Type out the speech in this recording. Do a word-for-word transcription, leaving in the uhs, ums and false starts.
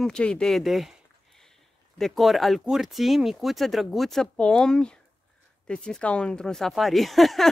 Ce idee de decor al curții, micuță, drăguță, pomi. Te simți ca într-un safari.